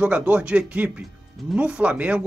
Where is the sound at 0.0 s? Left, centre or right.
Right.